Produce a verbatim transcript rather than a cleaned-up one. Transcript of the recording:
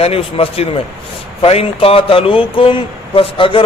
यानी उस मस्जिद में। फ़इन क़ातलूकुम, बस अगर।